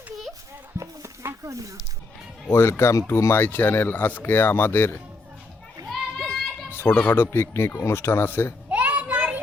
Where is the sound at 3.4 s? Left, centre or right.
Left.